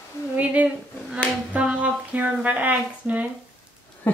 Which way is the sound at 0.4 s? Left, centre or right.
Centre.